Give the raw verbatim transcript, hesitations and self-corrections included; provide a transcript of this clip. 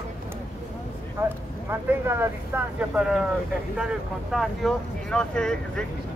Mantengan la distancia para evitar el contagio y no se